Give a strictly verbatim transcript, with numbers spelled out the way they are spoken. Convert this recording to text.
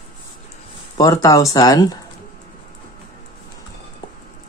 four thousand.